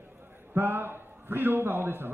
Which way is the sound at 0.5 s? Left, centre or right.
Right.